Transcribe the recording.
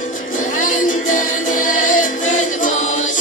Benden evvel.